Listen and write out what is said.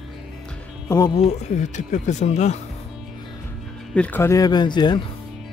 Ama bu tepe kısımda bir kaleye benzeyen.